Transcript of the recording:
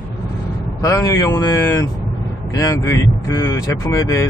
사장님의 경우는 그냥 그 제품에 대해.